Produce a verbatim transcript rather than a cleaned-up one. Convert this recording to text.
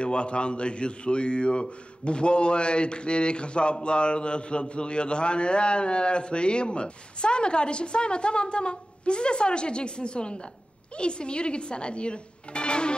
Vatandaşı soyuyor. Bufalo etleri kasaplarda satılıyor. Daha neler neler sayayım mı? Sayma kardeşim sayma, tamam tamam. Bizi de sarhoş edeceksin sonunda. İyisi mi yürü git sen, hadi yürü.